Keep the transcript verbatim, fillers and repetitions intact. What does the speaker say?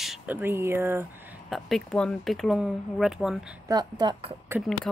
The uh, that big one, big long red one, that that couldn't come.